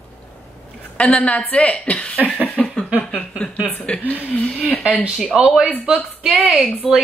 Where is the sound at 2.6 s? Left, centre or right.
Centre.